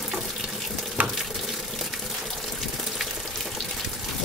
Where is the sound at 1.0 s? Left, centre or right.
Right.